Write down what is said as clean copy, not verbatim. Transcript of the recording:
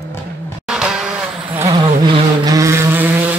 (no speech)